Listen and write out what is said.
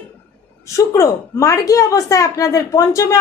শুক্র মার্গী অবস্থায় আপনাদের পঞ্চমে।